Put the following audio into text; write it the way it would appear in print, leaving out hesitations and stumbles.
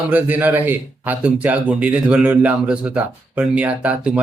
आमरस देणार आहे. हा तुमच्या गुंडीनेच बनवलेला आमरस होता, पण मी आता तुम्हाला.